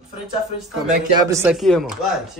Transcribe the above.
Frente a frente também. Como é que abre isso aqui, irmão? Vai.